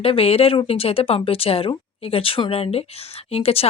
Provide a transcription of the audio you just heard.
వేరే రూట్ నుంచి అయితే పంపించారు. ఇక్కడ చూడండి. ఇంకా.